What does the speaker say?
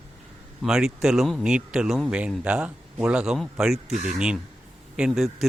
மழித்தலும் நீட்டலும் வேண்டா உலகம் பழித்திடினின் என்று.